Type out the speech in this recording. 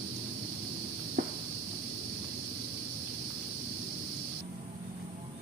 (no speech)